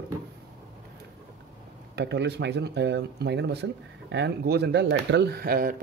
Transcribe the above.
Pectoralis minor muscle, and goes in the lateral.